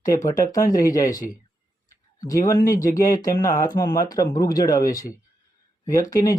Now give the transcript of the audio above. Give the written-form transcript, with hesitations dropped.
તે ભટકતા જ રહી જાય છે. જીવનની જગ્યાએ તેમના હાથમાં માત્ર મૃગજળ આવે છે. વ્યક્તિને.